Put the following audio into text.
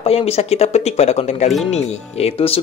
Apa yang bisa kita petik pada konten kali ini? Yaitu